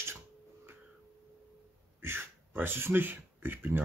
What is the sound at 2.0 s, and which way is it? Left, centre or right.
Speech, right.